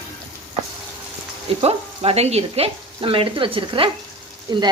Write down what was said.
இப்போது வதங்கி இருக்கு. நம்ம எடுத்து வச்சிருக்கிற இந்த